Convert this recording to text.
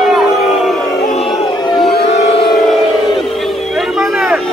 Ermeni.